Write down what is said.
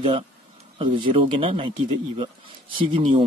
ꯑꯗꯨꯒ 0ꯒꯤꯅ 90ꯗ ꯏꯕ꯫ ꯁꯤꯒꯤ ꯅꯤꯌꯣꯝ꯫